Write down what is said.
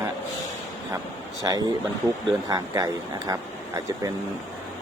ครับใช้บรรทุกเดินทางไกลนะครับ อาจจะเป็น